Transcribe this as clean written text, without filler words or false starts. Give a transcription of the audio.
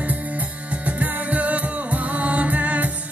And I go on that.